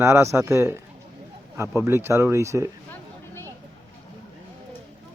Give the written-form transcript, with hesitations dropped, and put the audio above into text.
નારા સાથે આ પબ્લિક ચાલુ રહી છે.